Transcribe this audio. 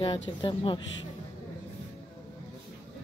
Gerçekten hoş.